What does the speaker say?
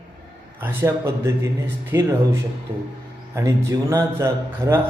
अशा पद्धतीने स्थिर राहू शकतो आणि जीवनाचा खरा.